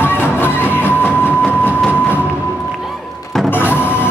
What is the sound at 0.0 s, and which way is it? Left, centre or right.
Music, left.